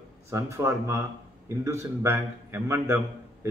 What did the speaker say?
Sun Pharma, IndusInd Bank, M&M,